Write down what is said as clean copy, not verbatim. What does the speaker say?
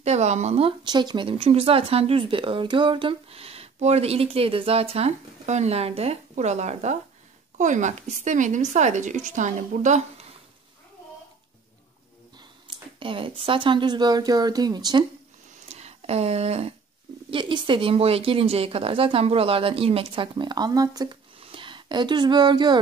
Devamını çekmedim. Çünkü zaten düz bir örgü ördüm. Bu arada ilikleri de zaten önlerde, buralarda koymak istemedim. Sadece 3 tane burada. Evet, zaten düz bir örgü ördüğüm için istediğim boya gelinceye kadar zaten buralardan ilmek takmayı anlattık. Düz bir örgü